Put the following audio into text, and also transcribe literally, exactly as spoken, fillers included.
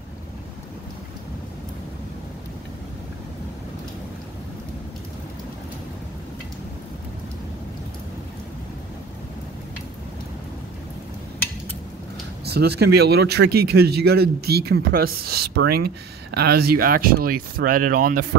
So this can be a little tricky because you gotta decompress the spring as you actually thread it on the first.